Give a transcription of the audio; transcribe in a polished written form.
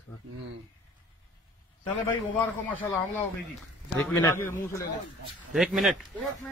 चले भाई, मुबारक हो, माशाल्लाह, हमला हो गई जी। एक मिनट। मुंह से ले ले। एक मिनट।